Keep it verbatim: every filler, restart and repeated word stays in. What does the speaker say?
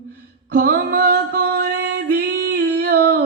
ক্ষমা করে দিও।